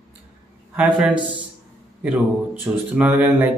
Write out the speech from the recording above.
hi friends, మీరు చూస్తున్నారు కానీ లైక్